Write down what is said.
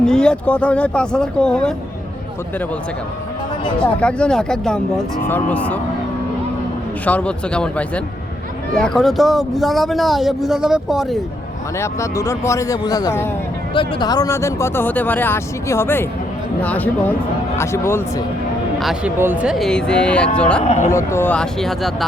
নিয়ত কথা নয়, 5,000 কম হবে। খদ্দেরে বলছে কেমন? এক একজন এক এক দাম বলছে। সর্বোচ্চ সর্বোচ্চ কেমন পাইছেন? এখনো তো বোঝা যাবে না, এ বোঝা যাবে পরে। মানে আপনার দুটোর পরে যে বোঝা যাবে। তো একটু ধারণা দেন কত হতে পারে, 80 কি হবে? না, 80 বলছে। 80 বলছে, 80 বলছে। এই যে এক জোড়া মূলত 80,000 দাম।